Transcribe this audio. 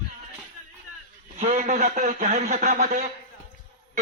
चेंडू जातोय जाहीर क्षेत्रामध्ये.